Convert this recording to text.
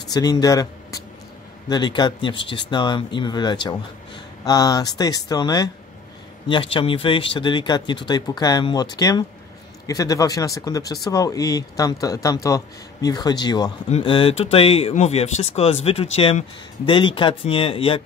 Cylinder delikatnie przycisnąłem i mi wyleciał. A z tej strony nie chciał mi wyjść, to delikatnie tutaj pukałem młotkiem i wtedy wał się na sekundę przesuwał i tamto mi wychodziło. Tutaj mówię, wszystko z wyczuciem, delikatnie, jak